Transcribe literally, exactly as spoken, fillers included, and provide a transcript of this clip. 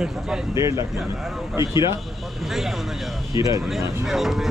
डेढ़ लाख। ये खीरा खीरा जी।